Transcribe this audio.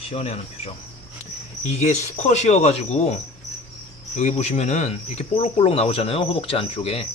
시원해하는 표정. 이게 수컷이어가지고 여기 보시면은 이렇게 볼록볼록 나오잖아요, 허벅지 안쪽에.